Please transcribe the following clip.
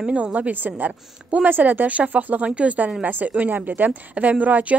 Oluna bilsinlər. Bu məsələdə şəffaflığın gözlənilməsi önəmlidir və müraciət.